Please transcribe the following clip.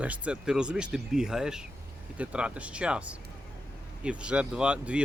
Це ти розумієш, ти бігаєш і ти тратиш час. І вже 2